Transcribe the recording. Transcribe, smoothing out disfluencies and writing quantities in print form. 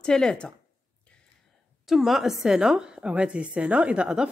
3. ثم السنة أو هذه السنة إذا أضفنا.